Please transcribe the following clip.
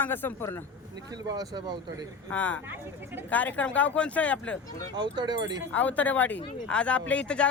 सांगा संपूर्ण. निखिल बाळासाहेब आवताडे. हा, कार्यक्रम गाव कोणचं आहे आपलं? आवताडेवाडी. अवतरेवाडी. आज आपल्या इथं.